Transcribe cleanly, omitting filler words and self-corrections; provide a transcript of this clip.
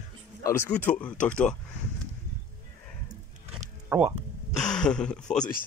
Alles gut, Doktor. Aua. Vorsicht.